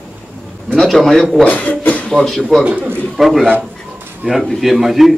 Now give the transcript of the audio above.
Maintenant, tu as mangé quoi, Paul, chez Paul? Paul là, j'ai mangé.